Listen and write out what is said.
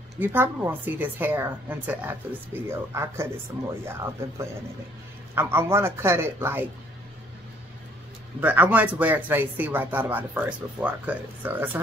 You probably won't see this hair until after this video. I cut it some more, y'all. I've been playing in it. I want to cut it like, but I wanted to wear it today, see what I thought about it first before I cut it. So that's